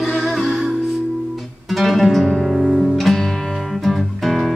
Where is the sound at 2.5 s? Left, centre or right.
Centre.